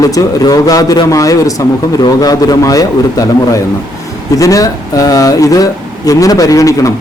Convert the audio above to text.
വിളിച്ചു രോഗാതുരമായ ഒരു സമൂഹം, രോഗാതുരമായ ഒരു തലമുറ എന്ന്. ഇത് എങ്ങനെ പരിഗണിക്കണം?